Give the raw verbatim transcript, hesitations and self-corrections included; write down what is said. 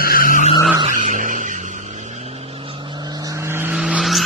(no speech)